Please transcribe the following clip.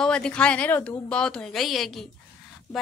दिखाए नहीं रहो, धूप बहुत हो गई हैगी।